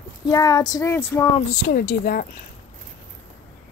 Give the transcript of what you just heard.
Yeah, today and tomorrow I'm just gonna do that.